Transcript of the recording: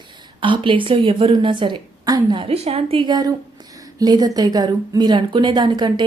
ఆ ప్లేస్లో ఎవరున్నా సరే అన్నారు శాంతి గారు. లేదత్తయ్య గారు, మీరు అనుకునే దానికంటే